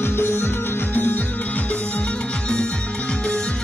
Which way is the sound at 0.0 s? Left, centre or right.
Left.